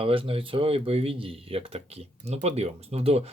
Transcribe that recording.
Залежно від цього і бойові дії, як такі. Ну, подивимось. Ну, до,